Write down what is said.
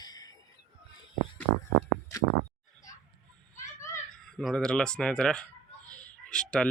ನೋಡಿದ್ರಲ್ಲ ಸ್ನೇಹಿತರೆ, ಇಷ್ಟಲ್ಲಿ.